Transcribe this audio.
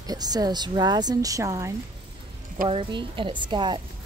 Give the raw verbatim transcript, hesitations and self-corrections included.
It says Rise and Shine, Barbie, and it's got